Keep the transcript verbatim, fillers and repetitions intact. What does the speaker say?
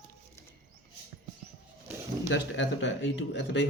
Just এতটা, এইটুকু, এতটাই।